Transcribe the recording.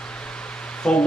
For